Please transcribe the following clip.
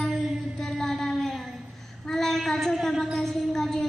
विरुद्ध लढावे लागेल. मला एका छोट्या भगतसिंगाची.